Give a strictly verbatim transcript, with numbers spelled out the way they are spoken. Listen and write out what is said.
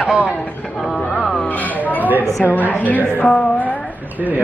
Oh. Oh. So we're here for